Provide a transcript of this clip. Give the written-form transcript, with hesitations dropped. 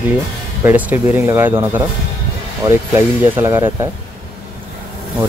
लिए pedestal bearing लगा है दोनों तरफ और एक फ्लाईव्हील जैसा लगा रहता है। और।